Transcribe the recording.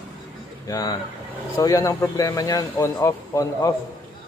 Yan. So yan ang problema niyan, on off, on off.